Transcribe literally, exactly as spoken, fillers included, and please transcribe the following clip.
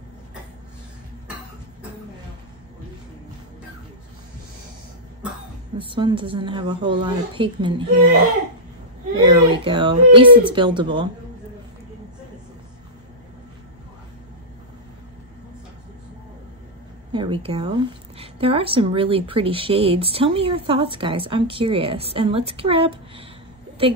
This one doesn't have a whole lot of pigment here. There we go. At least it's buildable. There we go. There are some really pretty shades. Tell me your thoughts, guys. I'm curious. And let's grab the